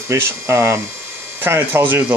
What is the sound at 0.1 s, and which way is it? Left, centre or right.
Speech, right.